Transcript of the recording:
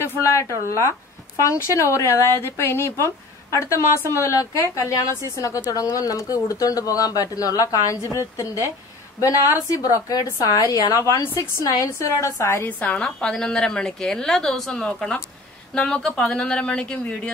Beautiful ആയിട്ടുള്ള function ഓറി, അതായത് ഇപ്പൊ ഇനിയിപ്പം അടുത്ത മാസം മുതലൊക്കെ കല്യാണ സീസണൊക്കെ തുടങ്ങുമ്പോൾ നമുക്ക് ഉടുത്തോണ്ട് പോകാൻ പറ്റുന്നുള്ള കാഞ്ചീപുരത്തിന്റെ ബനാറസി ബ്രൊക്കേഡ് സാരിയാണ്. 1690 സാരീസ് ആണ്. 11:30 മണിക്ക് എല്ലാ ദിവസവും നോക്കണം. നമുക്ക് 11:30 മണിക്കും വീഡിയോ.